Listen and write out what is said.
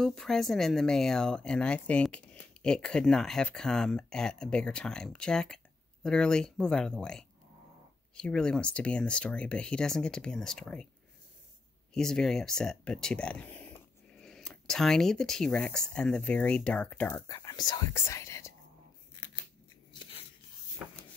Present in the mail, and I think it could not have come at a bigger time. Jack, literally, move out of the way. He really wants to be in the story, but he doesn't get to be in the story. He's very upset, but too bad. Tiny the T-Rex and the Very Dark Dark. I'm so excited.